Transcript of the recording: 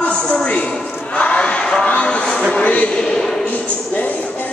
Promise to read. I promise to read. Each day.